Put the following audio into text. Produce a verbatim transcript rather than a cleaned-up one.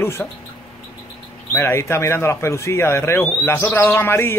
Pelusa. Mira, ahí está mirando las pelusillas de reojo. Las otras dos amarillas.